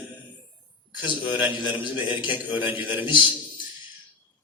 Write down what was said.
Kız öğrencilerimiz ve erkek öğrencilerimiz.